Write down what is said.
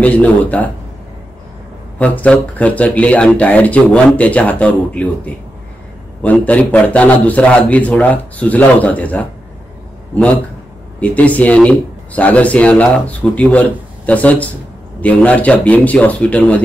Damage न होता फक्त खरचटले आणि टायरचे वन त्याच्या हातावर उठले होते. पण तरी पडताना दुसरा हात बी थोडा सुजला होता त्याचा. मग नितेश सिंहांनी सागर सिंहाला स्कूटीवर तसंच देवनारच्या BMC हॉस्पिटलमध्ये.